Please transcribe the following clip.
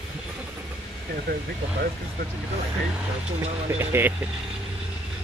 Mi compadre es que está chiquito la calle.